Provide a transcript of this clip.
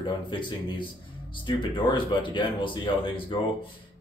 We're done fixing these stupid doors, but again, we'll see how things go.